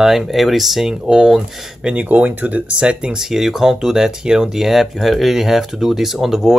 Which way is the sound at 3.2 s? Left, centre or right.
Centre.